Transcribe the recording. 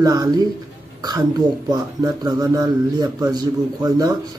ꯂꯥꯜꯂꯤ ꯈꯟꯗꯣꯛꯄ ꯅꯠꯇ꯭ꯔꯒꯅ ꯂꯦꯞꯄꯁꯤꯕꯨ ꯑꯩꯈꯣꯏꯅ꯫